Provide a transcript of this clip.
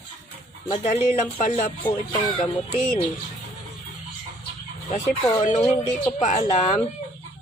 Madali lang pala po itong gamutin. Kasi po, nung hindi ko pa alam,